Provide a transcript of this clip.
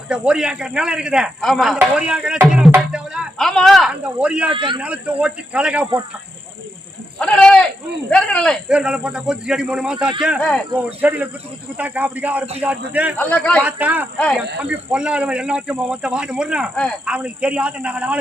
இந்த ஒரு ஏக்கர் நிலம் இருக்குது. ஆமா. அந்த ஒரு ஏக்கர் சீரா போயிட்டாவில. ஆமா. அந்த ஒரு ஏக்கர் நிலத்தை ஓட்டி கலகா போட்டான். அடடே, வேர்க்கடலை. வேர்க்கடலை போட்ட கொத்து செடி 3 மாசம் ஆச்சு. ஒரு செடியில குத்து குத்து குத்தா காப்பிடிக்கா அறுப்பிடிக்கா இருக்குது. நல்ல காய். பார்த்தா என் தம்பி பொல்லாதவன் எல்லாத்தையும் மொத்த வாடு முடுறான். அவனுக்கு தெரியாத 4 ஆளு.